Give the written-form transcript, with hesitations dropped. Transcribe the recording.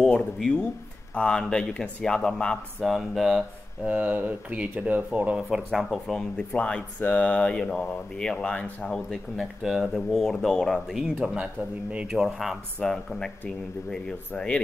World view, and you can see other maps and created for example, from the flights, you know, the airlines, how they connect the world, or the internet, the major hubs connecting the various areas.